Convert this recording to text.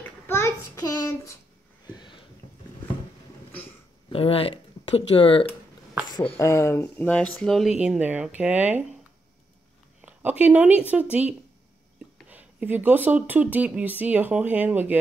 Birds can't. All right, put your knife slowly in there, okay? Okay, no need so deep. If you go so too deep, you see your whole hand will get.